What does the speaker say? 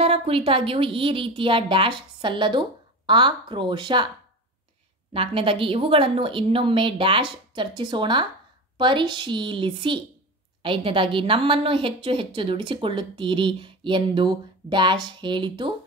ಎಲ್ಲರ ಕುರಿತಾಗಿಯೂ ಈ ರೀತಿಯ ಡ್ಯಾಶ್ ಸಲ್ಲದು, ಆಕ್ರೋಶ. ನಾಲ್ಕನೇದಾಗಿ, ಇವುಗಳನ್ನು ಇನ್ನೊಮ್ಮೆ ಡ್ಯಾಶ್ ಚರ್ಚಿಸೋಣ, ಪರಿಶೀಲಿಸಿ. ಐದನೇದಾಗಿ, ನಮ್ಮನ್ನು ಹೆಚ್ಚು ಹೆಚ್ಚು ದುಡಿಸಿಕೊಳ್ಳುತ್ತೀರಿ ಎಂದು ಡ್ಯಾಶ್ ಹೇಳಿತು.